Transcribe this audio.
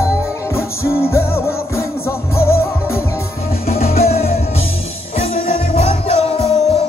Put you there where things are hollow. Is it any wonder?